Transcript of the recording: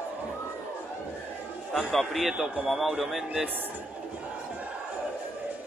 Tanto a Prieto como a Mauro Méndez.